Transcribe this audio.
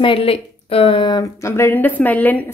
ബ്രെഡിന്റെ സ്മെല്ലിൻ.